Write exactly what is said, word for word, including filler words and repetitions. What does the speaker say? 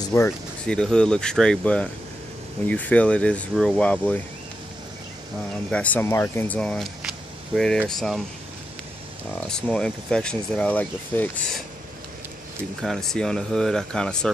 Work. See, the hood looks straight, but when you feel it, it's real wobbly. Um, got some markings on where there's some uh, small imperfections that I like to fix. You can kinda see on the hood, I kinda circle.